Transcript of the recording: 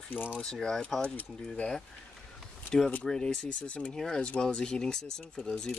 If you want to listen to your iPod, you can do that. Do have a great AC system in here, as well as a heating system for those of you.